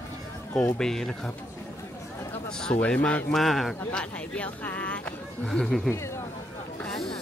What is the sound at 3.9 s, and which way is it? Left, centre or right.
Speech, centre.